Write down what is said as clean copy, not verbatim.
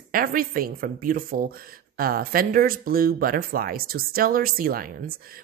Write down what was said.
Everything from beautiful Fender's blue butterflies to stellar sea lions.